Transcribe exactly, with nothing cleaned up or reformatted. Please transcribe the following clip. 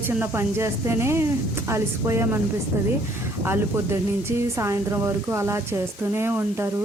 చిన్న పని చేస్తేనే అలసిపోయామనిపిస్తుంది. వాళ్ళు పొద్దున్న నుంచి సాయంత్రం వరకు అలా చేస్తూనే ఉంటారు.